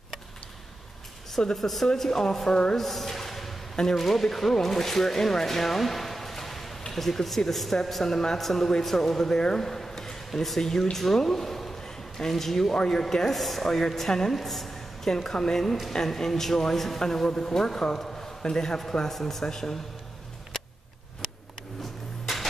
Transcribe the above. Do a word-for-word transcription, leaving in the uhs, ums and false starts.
So the facility offers an aerobic room, which we're in right now. As you can see, the steps and the mats and the weights are over there. And it's a huge room, and you or your guests or your tenants can come in and enjoy an aerobic workout when they have class in session.